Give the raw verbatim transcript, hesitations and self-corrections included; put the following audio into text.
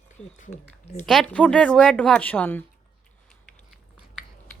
Cat ফুডের wait version.